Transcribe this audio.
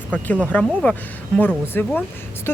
Кілограмова морозиво.